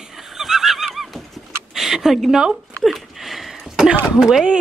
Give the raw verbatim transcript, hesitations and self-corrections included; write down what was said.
Like, nope. No way.